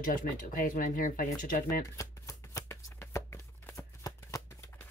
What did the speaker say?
Judgment, okay, is what I'm hearing, financial judgment.